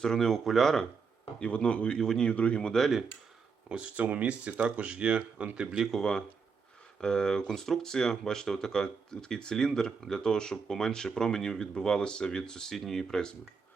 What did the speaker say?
Сторони окуляра і в одній, і в другій моделі, ось в цьому місці також є антиблікова конструкція. Бачите, отакий циліндр для того, щоб поменше променів відбивалося від сусідньої призми.